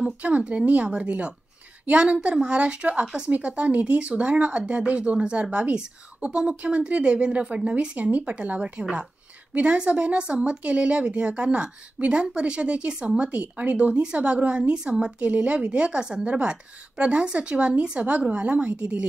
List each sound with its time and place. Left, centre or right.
0.2 s a woman's voice: right